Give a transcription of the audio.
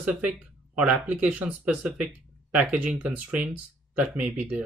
Specific or application-specific packaging constraints that may be there.